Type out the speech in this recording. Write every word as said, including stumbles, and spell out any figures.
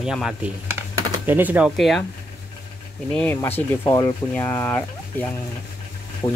Mati. Dan ini sudah oke ya. Ini masih default punya yang punya.